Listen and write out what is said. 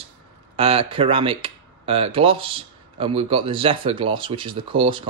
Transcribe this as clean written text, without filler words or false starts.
Ceramic Gloss, and we've got the Zephyr Gloss, which is the coarse